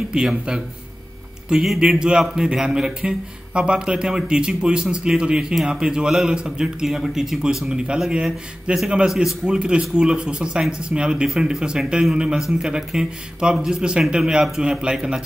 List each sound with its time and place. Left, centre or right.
0.1 s a man's voice: centre
1.8 s a man's voice: centre
7.6 s a man's voice: centre
9.5 s a man's voice: centre